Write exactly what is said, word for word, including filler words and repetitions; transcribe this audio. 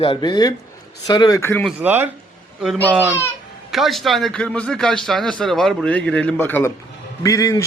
Benim sarı ve kırmızılar Irmak'ın. Kaç tane kırmızı, kaç tane sarı var, buraya girelim bakalım. Birinci.